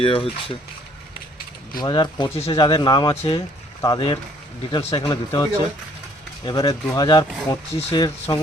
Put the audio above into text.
ইয়ে হচ্ছে। 2025-এ যাদের নাম আছে তাদের ডিটেলস এখানে দিতে হচ্ছে। এবারে 2025-এর সঙ্গে।